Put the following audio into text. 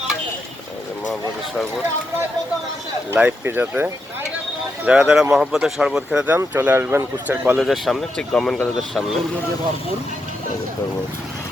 মহব্বতের শরবত লাইভ পিজাতে। যারা যারা মহব্বতের শরবত খেতে চান চলে আসবেন কুষ্টিয়ার কলেজের সামনে, ঠিক গভর্নমেন্ট কলেজের সামনে। ভরপুর। এই যে তরমুজ।